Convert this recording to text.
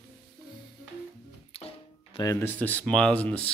Then this is the Smiles in the